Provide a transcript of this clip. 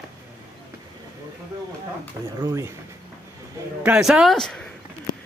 Doña Ruby. ¿Cansadas?